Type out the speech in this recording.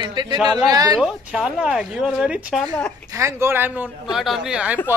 Chalak, bro. Chalak. You are very chalak. Thank God I'm not only I'm.